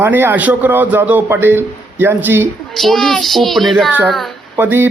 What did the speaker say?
आणि अशोकराव जाधव पाटील यांची पोलीस उपनिरीक्षक पदी.